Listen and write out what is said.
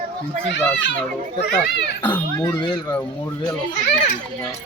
Pension రాస్తున్నాడు. 3000 వస్తుంది పింఛను.